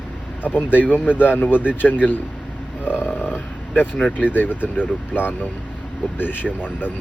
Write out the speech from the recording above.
അപ്പം ദൈവം ഇത് അനുവദിച്ചെങ്കിൽ ഡെഫിനറ്റ്ലി ദൈവത്തിന്റെ ഒരു പ്ലാനും ഉദ്ദേശ്യമുണ്ടെന്ന്.